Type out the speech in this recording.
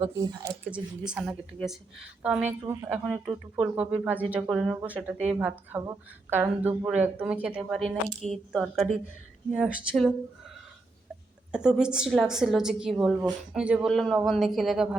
বাকি 1 কেজি দুধই ছানা কেটে গেছে। তো আমি এখন একটু একটু ফুলকপির ভাজিটা করে নেবো, সেটা দিয়ে ভাত খাবো, কারণ দুপুরে একদমই খেতে পারি নাই। কি তরকারি নিয়ে আসছিল, এত বিশ্রী লাগছিল যে কি বলবো। ওই যে বললাম লবণ দিয়ে খেলে।